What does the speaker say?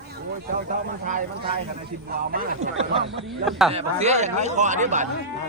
โอ้ยเจ้ามันทายมันทายขนาดที่บัวมา เสียอย่างนี้คอนี่บัด